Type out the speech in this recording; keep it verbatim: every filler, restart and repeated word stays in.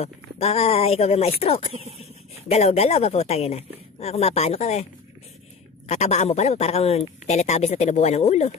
Baka ikaw ba ma-stroke. Galaw-galaw ba, putang ina. Baka mapano ka eh. Katabaan mo pa naman, parang kang Teletubbies na tinubuan ng ulo.